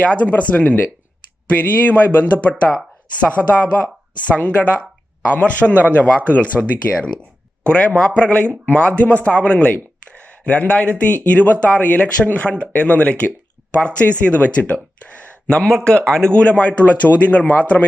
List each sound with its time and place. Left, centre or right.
0.0 s a man's voice: left